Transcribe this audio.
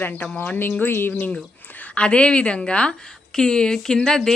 అంట morning evening. అదేవిధంగా కింద.